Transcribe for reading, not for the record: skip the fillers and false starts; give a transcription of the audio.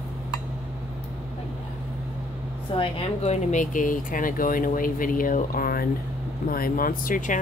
But yeah. So I am going to make a kind of going away video on my monster channel.